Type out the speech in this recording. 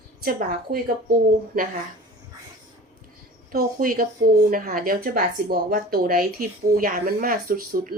จะบาคุยกับปู่นะคะ โทรคุยกับปู่นะคะ เดี๋ยวจะบาสิบอกว่าตัวใดที่ปู่ย้านมันมาสุดๆ